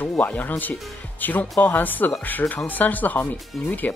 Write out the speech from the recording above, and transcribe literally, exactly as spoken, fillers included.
五瓦扬声器，其中包含四个十乘三十四毫米钕铁。